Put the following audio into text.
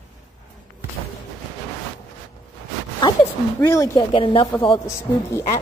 I just really can't get enough of all the spooky